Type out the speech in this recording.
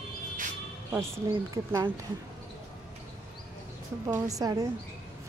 Purslane के plant हैं। तो बहुत सारे।